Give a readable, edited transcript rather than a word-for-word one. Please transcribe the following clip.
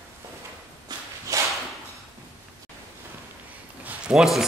Once the